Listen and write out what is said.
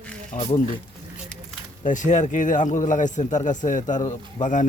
আমার বন্ধু। তাই সে আর কি যে আঙ্গুর লাগাইছেন, তার কাছে তার বাগানে।